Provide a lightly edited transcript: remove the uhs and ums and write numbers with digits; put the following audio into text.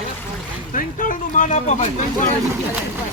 ત્રણ નું માન આપો ભાઈ.